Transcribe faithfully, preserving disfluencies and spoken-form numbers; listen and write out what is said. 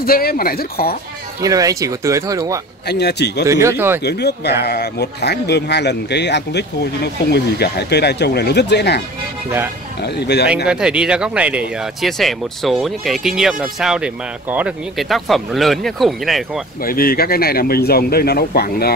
Dễ mà lại rất khó. Như là anh chỉ có tưới thôi đúng không ạ? Anh chỉ có tưới, tưới nước thôi. Tưới nước và dạ. Một tháng bơm hai lần cái Antonic thôi chứ nó không có gì cả. Cây đai châu này nó rất dễ làm. Dạ. Đấy, thì bây giờ anh, anh có thể đi ra góc này để uh, chia sẻ một số những cái kinh nghiệm làm sao để mà có được những cái tác phẩm nó lớn như khủng như này không ạ? Bởi vì các cái này là mình trồng đây là nó khoảng.